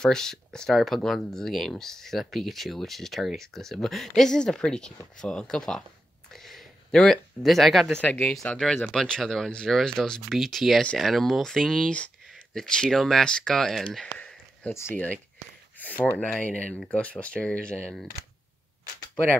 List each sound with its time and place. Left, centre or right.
0.0 s speech: centre
6.3 s a sound: centre
8.0 s speech: centre
8.8 s speech: centre
14.1 s a sound: centre
14.7 s speech: left
15.8 s speech: left